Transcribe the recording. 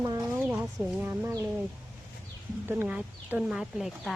ไม้นะคะสวยงามมากเลย ต้นไม้แปลกตา